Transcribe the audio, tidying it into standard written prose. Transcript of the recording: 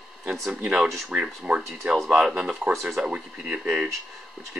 And some, you know, just read some more details about it. And then, of course, there's that Wikipedia page, which